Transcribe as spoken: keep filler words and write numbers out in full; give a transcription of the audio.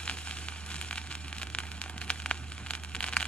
(no speech)